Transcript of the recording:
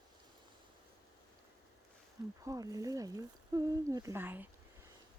มันพ้อเรื่อยๆ อยู่ เออ งึดหลาย